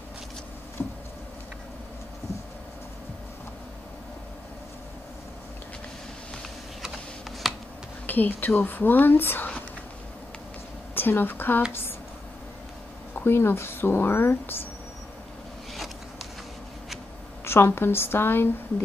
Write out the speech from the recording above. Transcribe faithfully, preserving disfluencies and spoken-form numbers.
Okay, Two of Wands, Ten of Cups, Queen of Swords, Trumpenstein.